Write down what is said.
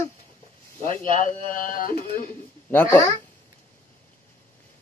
Rồi giờ đó có.